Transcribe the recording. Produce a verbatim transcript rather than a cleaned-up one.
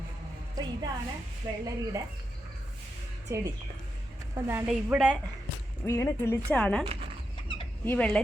അപ്പോൾ ഇതാണ് വെള്ളരിയുടെ ചെടി. അപ്പോൾ ദാണ്ട് ഇവിടെ വീണ് കിളിച്ചാണ് ഈ വെള്ളരി.